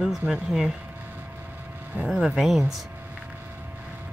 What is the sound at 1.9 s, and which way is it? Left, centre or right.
Speech, right.